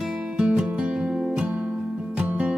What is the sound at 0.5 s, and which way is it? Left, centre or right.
Music, right.